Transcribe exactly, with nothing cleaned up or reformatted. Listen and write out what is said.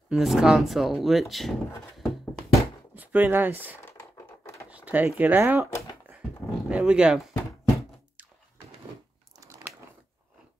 In this console, which is pretty nice. Just take it out. There we go.